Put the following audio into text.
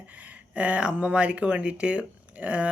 അമ്മമാർക്ക് വേണ്ടിയിട്ട്.